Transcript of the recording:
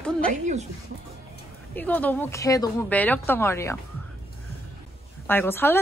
예쁜데? 아이디어 좋다. 이거 너무 걔 너무 매력 덩어리야. 나 이거 살래?